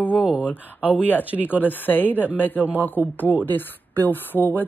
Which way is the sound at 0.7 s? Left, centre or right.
Right.